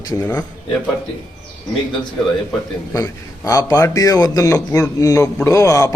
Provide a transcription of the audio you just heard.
వచ్చిందినా? ఏ party మీకు తెలుసు కదా, ఏ పార్టీ ఉంది? మరి ఆ పార్టీ వద్దన్నప్పుడు ఆ.